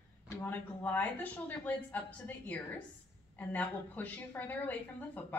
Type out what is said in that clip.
You want to glide the shoulder blades up to the ears, and that will push you further away from the footbar.